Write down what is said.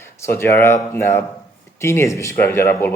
So যারা teen age, বিশেষ করে আমি যারা বলবো।